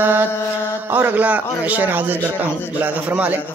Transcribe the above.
और अगला शेर हाजिर करता हूँ, मुलाहिज़ा फरमा लें।